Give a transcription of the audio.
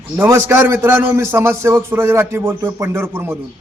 नमस्कार मित्रांनो, मी समाजसेवक सूरज राठी बोलतोय पंढरपूरमधून.